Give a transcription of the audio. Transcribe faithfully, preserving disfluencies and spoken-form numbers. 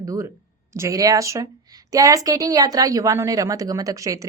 દૂર જઈ રહ્યા છે, ત્યારે આ સ્કેટિંગ યાત્રા યુવાનોને રમતગમત ક્ષેત્રે.